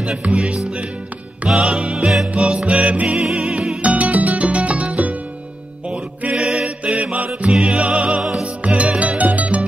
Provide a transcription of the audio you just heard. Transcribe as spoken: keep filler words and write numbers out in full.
Te fuiste tan lejos de mí? ¿Por qué te marchaste?